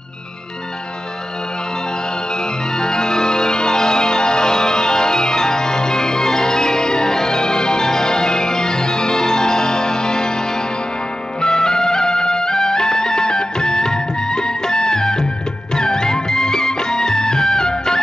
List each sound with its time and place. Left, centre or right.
2.7 s music: centre
11.4 s music: centre